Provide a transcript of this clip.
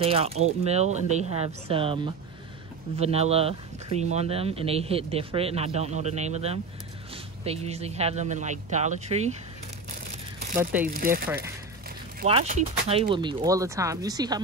They are oatmeal and they have some vanilla cream on them, and they hit different, and I don't know the name of them. They usually have them in like Dollar Tree, but they different. Why she play with me all the time? You see how